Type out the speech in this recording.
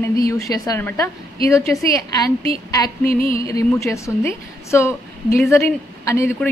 అనేది యూజ్ చేస్తారనమాట. ఇది వచ్చేసి యాంటీ యాక్నీని రిమూవ్ చేస్తుంది. సో గ్లిజరిన్ అనేది కూడా.